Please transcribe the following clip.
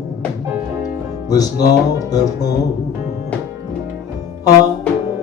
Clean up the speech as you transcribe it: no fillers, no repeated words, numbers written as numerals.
with no floor.